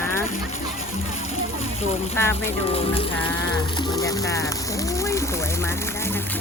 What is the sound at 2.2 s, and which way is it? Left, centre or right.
Speech, centre.